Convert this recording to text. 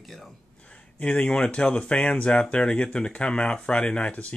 Get them. Anything you want to tell the fans out there to get them to come out Friday night to see